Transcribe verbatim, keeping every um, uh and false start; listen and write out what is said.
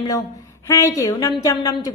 Luôn. hai triệu năm trăm năm mươi.